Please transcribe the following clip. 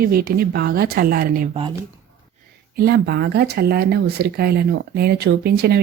వీటిని బాగా చల్లారనివ్వాలి. ఇలా బాగా చల్లారిన ఉసిరికాయలను నేను చూపించిన